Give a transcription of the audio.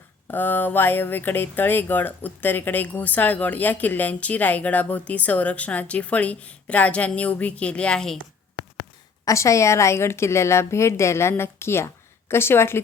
वायव्येकडे तळेगड, उत्तरेकडे घोसाळगड या किल्ल्यांची रायगडाभोवती संरक्षणाची फळी राजांनी उभी केली आहे. अशा या रायगड किल्ल्याला भेट द्यायला नक्की या. कशी वाटली?